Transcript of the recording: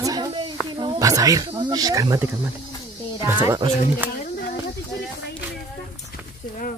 Vas a ver. Shh, cálmate, cálmate. Vas a venir.